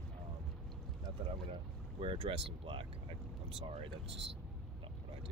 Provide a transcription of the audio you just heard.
Not that I'm going to wear a dress in black. I'm sorry, that's just not what I do.